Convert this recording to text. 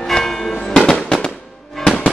(no speech)